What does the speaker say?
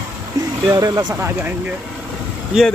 ये अरे लसर आ जाएंगे। ये।